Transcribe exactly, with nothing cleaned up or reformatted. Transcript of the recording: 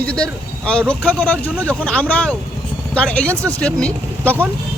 নিজেদের আহ, রক্ষা করার জন্য যখন আমরা তার এগেনস্টে স্টেপ নিই, তখন।